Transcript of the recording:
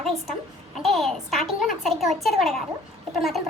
ఇష్టం. అంటే స్టార్టింగ్లో నాకు సరిగ్గా వచ్చేది కూడా కాదు, ఇప్పుడు మాత్రం.